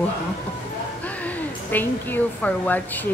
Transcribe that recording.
Thank you for watching.